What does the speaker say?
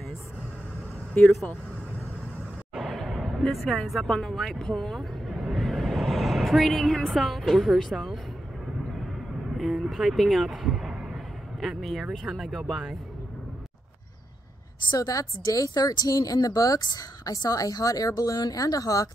Beautiful. This guy is up on the light pole, preening himself or herself and piping up at me every time I go by. So that's day 13 in the books. I saw a hot air balloon and a hawk.